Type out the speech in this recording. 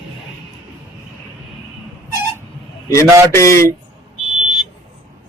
ఈనాటి